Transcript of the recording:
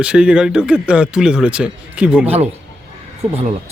সেই গাড়িটাকে তুলে ধরেছে, কি বলবো? ভালো, খুব ভালো লাগছে।